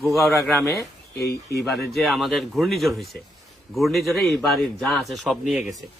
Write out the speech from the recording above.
গোগাউড়া গ্রামে এইবারে যে আমাদের ঘূর্ণিঝড় হয়েছে, ঘূর্ণিঝড়ে এই বাড়ির যা আছে সব নিয়ে গেছে।